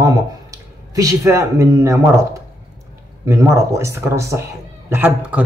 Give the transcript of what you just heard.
ماما في شفاء من مرض واستقرار صحي لحد.